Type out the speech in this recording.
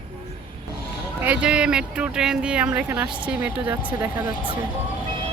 এই যে metro train দিয়ে আমরা এখানে আসছি, মেট্রো যাচ্ছে দেখা যাচ্ছে।